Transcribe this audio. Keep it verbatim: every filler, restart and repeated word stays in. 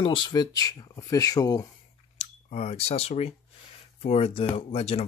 Nintendo Switch official uh, accessory for the Legend of